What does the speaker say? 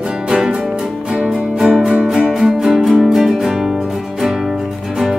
(no speech)